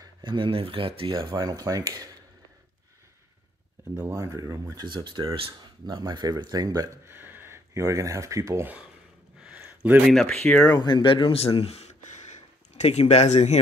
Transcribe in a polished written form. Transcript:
And then they've got the vinyl plank in the laundry room, which is upstairs. Not my favorite thing, but you are going to have people living up here in bedrooms and taking baths in here.